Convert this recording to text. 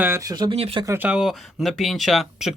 żeby nie przekraczało napięcia, przy